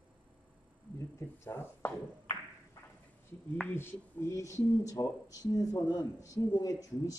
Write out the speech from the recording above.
이렇게 잡고 이 흰 선은 흰 공의 중심.